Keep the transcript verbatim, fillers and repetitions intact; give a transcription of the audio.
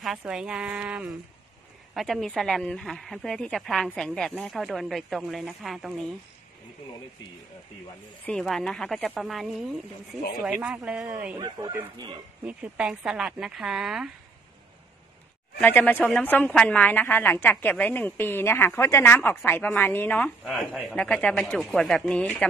ค่ะสวยงาม ก็จะมีสแลมค่ะ เพื่อที่จะพรางแสงแดดไม่ให้เข้าโดนโดยตรงเลยนะคะ ตรงนี้ อันนี้เพิ่งลงได้สี่เอ่อสี่วันนี่แหละ สี่วันนะคะ ก็จะประมาณนี้ดูสิสวยมากเลย เขาจะโตเต็มที่ นี่คือแปลงสลัดนะคะ เราจะมาชมน้ำส้มควันไม้นะคะ หลังจากเก็บไว้หนึ่งปีเนี่ยค่ะเขาจะน้ำออกใสประมาณนี้เนาะ อ่าใช่ครับ แล้วก็จะบรรจุขวดแบบนี้จะ